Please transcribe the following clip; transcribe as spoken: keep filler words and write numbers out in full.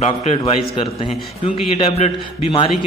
Doctor advice करते हैं, क्योंकि ये टैबलेट बीमारी के।